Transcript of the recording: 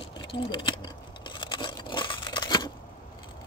Ooh, that was